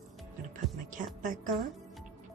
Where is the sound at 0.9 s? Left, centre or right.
Right.